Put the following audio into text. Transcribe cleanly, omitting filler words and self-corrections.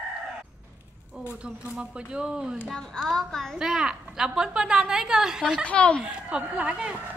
អូធំធំមកពុជអើយ ឡើងអក ចាឡើងប៉ុនប៉ុនដល់ណីកូន ឡើងធំ ធំខ្លាំងហ៎។